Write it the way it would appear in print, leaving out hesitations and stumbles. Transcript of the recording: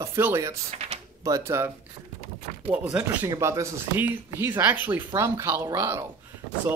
affiliates. But what was interesting about this is he's actually from Colorado. So